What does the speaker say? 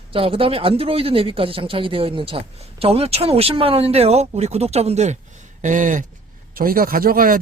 자, 그 다음에 안드로이드 내비까지 장착이 되어 있는 차. 자, 오늘 1,050만원인데요. 우리 구독자분들, 예, 저희가 가져가야